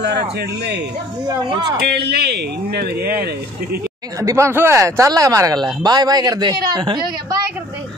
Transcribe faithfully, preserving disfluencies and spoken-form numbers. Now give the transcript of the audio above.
छेड़ ले छेड़ ले इन्ने मेरे यार। दीपांशु है चल लगा मारा गला, बाय बाय कर दे। बाय कर दे।